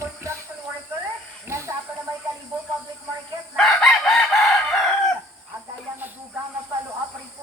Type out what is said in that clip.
Construction worker na sa ato na may Kalibo Public Market na ang daya nga dugang nga follow-up report.